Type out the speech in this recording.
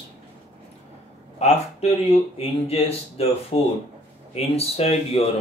After you ingest the food inside your